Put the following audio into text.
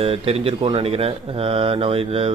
தெரிஞ்சிருக்கும்னு நினைக்கிறேன். நம்ம இந்த